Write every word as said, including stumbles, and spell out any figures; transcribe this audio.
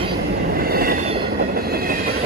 (no speech)